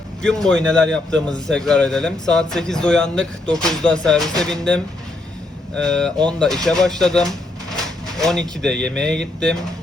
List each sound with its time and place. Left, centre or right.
0.2 s a man's voice: centre